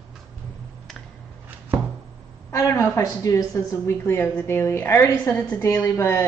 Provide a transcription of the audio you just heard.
I don't know if I should do this as a weekly or the daily. I already said it's a daily, but